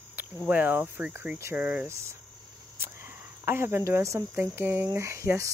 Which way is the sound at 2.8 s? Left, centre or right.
Right.